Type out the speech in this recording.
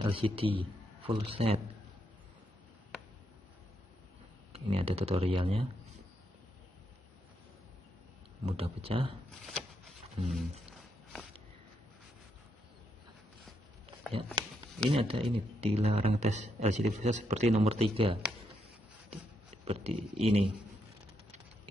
LCD full set. Ini ada tutorialnya. Mudah pecah. Ya, ini ada, ini dilarang tes LCD full set seperti nomor 3. Seperti ini.